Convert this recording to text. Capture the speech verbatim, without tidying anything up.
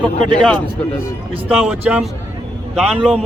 ఒక్కొక్కటిగా ఇస్తా వచ్చాం. దానిలో.